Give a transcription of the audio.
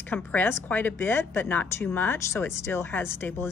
Compress quite a bit, but not too much, so it still has stabilization.